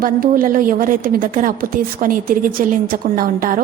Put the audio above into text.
బంధువులలో ఎవరైతే మీ దగ్గర అప్పు తీసుకొని తిరిగి చెల్లించకుండా ఉంటారో.